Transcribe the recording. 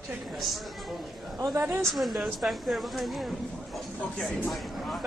Checkers. Oh, that is windows back there behind him. Okay.